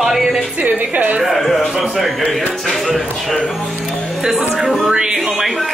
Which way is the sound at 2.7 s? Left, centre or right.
Centre.